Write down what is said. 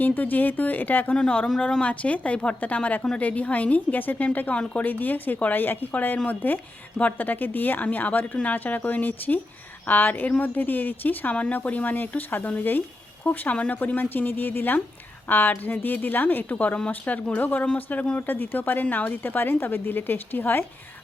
কিন্তু যেহেতু এটা এখনও নরম নরম আছে, তাই ভর্তাটা আমার এখনও রেডি হয়নি। গ্যাসের ফ্লেমটাকে অন করে দিয়ে সেই কড়াই, একই কড়াইয়ের মধ্যে ভর্তাটাকে দিয়ে আমি আবার একটু নাড়াচাড়া করে নিচ্ছি। আর এর মধ্যে দিয়ে দিচ্ছি সামান্য পরিমাণে একটু স্বাদ অনুযায়ী খুব সামান্য পরিমাণ চিনি দিয়ে দিলাম। আর দিয়ে দিলাম একটু গরম মশলার গুঁড়ো। গরম মশলার গুঁড়োটা দিতেও পারেন, নাও দিতে পারেন, তবে দিলে টেস্টি হয়।